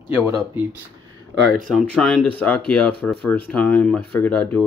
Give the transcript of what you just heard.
Yo, what up, peeps? Alright, so I'm trying this Ackee out for the first time. I figured I'd do a